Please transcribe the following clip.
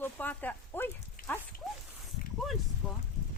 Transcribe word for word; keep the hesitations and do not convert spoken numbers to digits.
Лопата. Ой, а скользко.